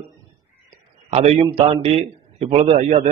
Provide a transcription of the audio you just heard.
அதையும் தாண்டி இப்பொழுது ஐயா.